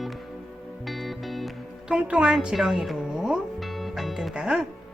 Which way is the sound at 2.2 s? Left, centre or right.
Centre.